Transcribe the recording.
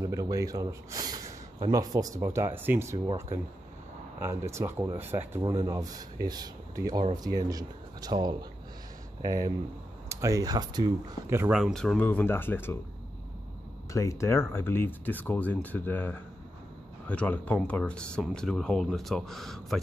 A bit of weight on it. I'm not fussed about that. It seems to be working, and it's not going to affect the running of it, or of the engine at all. I have to get around to removing that little plate there. I believe that this goes into the hydraulic pump or it's something to do with holding it. So if I